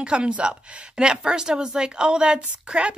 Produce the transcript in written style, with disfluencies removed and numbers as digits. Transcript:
Comes up. And at first I was like, oh, that's crappy.